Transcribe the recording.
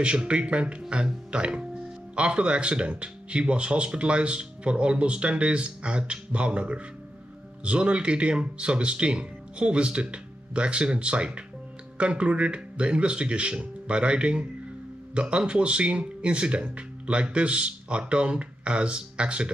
Special treatment and time. After the accident, he was hospitalized for almost 10 days at Bhavnagar. Zonal KTM service team, who visited the accident site, concluded the investigation by writing, "The unforeseen incident like this are termed as accident."